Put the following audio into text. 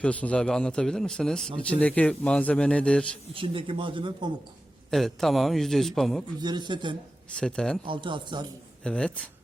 Yapıyorsunuz abi, anlatabilir misiniz? Tabii. İçindeki malzeme nedir? İçindeki malzeme pamuk. Evet, tamam, %100 pamuk. Üzeri seten, Seten. altı astar. Evet.